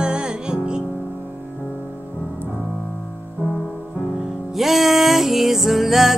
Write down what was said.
Yeah, he's a